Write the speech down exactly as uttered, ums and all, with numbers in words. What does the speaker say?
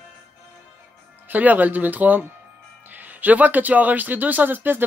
Salut Avril deux mille trois. Je vois que tu as enregistré deux cents espèces de